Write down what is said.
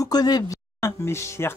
Vous connais bien, mes chers.